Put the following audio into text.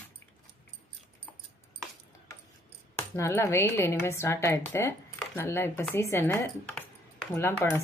நல்லா வெயில் இனிமேல் ஸ்டார்ட் ஆகிடுது. நல்லா இப்போ சீசனு முலாம்பழம்.